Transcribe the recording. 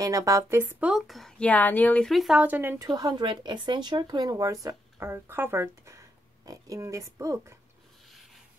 And about this book, yeah, nearly 3,200 essential Korean words are covered in this book.